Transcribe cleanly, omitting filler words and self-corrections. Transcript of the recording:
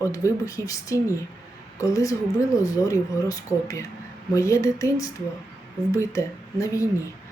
Од вибухів в стіні, коли згубило зорі в гороскопі моє дитинство, вбите на війні.